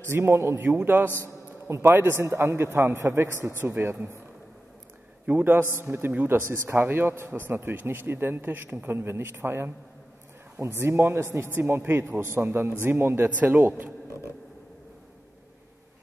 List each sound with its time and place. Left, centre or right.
0.0 s a man's voice: right
1.2 s a sound: right
2.0 s a man's voice: right
5.2 s a man's voice: right
10.8 s a man's voice: right